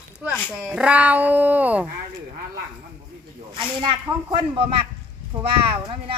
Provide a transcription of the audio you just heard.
ช่วงแต่ เรา หาหรือหาหลังมันบ่มีประโยชน์ อันนี้นะของคนบ่มักผู้บ่าวเนาะพี่น้